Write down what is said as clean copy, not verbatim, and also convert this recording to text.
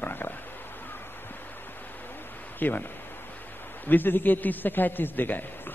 කරුණා කරලා. කියවන්න. 22 31 32.